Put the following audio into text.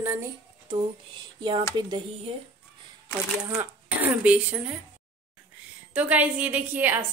बनाने। तो यहाँ पे दही है और यहाँ बेसन है। तो गाइज ये देखिए।